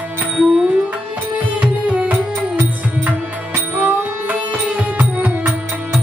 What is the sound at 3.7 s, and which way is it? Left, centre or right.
Music, right.